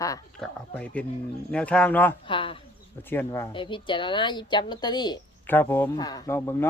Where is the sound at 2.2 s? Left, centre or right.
Centre.